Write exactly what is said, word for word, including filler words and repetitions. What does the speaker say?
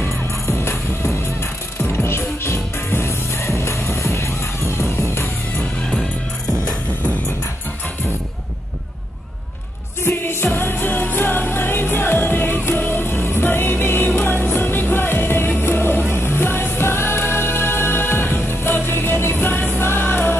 ที่ฉันจะทำให้เธอได้ดูไม่มีวันทำให้ใครได้ดู Fly star เราเจอกันใน Fly Star.